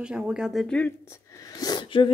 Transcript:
J'ai un regard d'adulte. Je vais